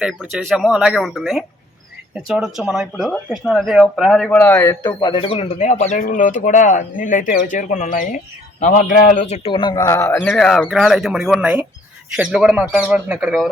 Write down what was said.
ఇప్పుడు చేసామో అలాగే ఉంటుంది. ఇది చూడొచ్చు మనం ఇప్పుడు కృష్ణానది ప్రహరీ కూడా ఎత్తు 10 అడుగులు ఉంటుంది. ఆ 10 అడుగుల లోతు కూడా నీళ్ళు అయితే చేరుకుని ఉన్నాయి. నవగ్రహాలు చుట్టూ ఉన్న అన్ని విగ్రహాలు అయితే మునిగి ఉన్నాయి. షెడ్లు కూడా మనకు కనబడుతుంది ఇక్కడ.